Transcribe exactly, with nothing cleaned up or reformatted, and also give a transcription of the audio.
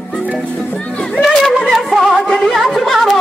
Ne ye wele fɔ jeliya kuma.